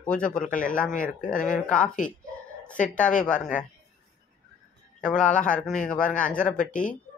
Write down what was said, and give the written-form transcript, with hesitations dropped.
பூஜை பொருட்கள் எல்லாமே இருக்குது. அதேமாதிரி காஃபி செட்டாகவே பாருங்கள் எவ்வளோ அழகாக இருக்குன்னு. இங்கே பாருங்கள், அஞ்சரை பெட்டி.